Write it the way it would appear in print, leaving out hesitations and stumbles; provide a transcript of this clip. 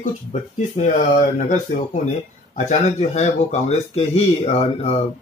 कुछ 32 नगर सेवकों ने अचानक जो है वो कांग्रेस के ही।